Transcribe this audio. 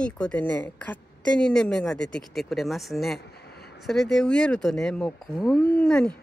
い子でね、勝手にね、芽が出てきてくれますね。それで植えるとね、もうこんなに。